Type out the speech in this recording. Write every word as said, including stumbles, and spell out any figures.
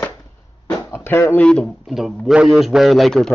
Apparently, the, the Warriors wear Laker